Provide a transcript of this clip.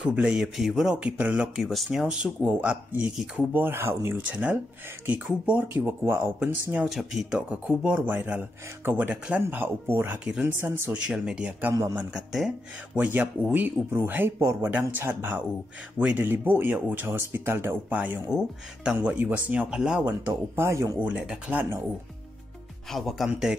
Khublei ya phi waroh ki paralok kiwa sñiawsuk wow ap ya ki khubor ha uni u channel. Ki khubor kiwa kwah u pynsñiaw cha phi toh ka khubor viral, kawa da khlan bha u por ha ki rynsan social media kamwa man katæ, wa yap uwi u bru heipor wa dang chad bha u, wei da liboh ya u cha hospital da u pa yong u, tangwa iwa sñiaw phylla wan toh u pa yong u leh da khlad noh u. Ha wa kamtæ.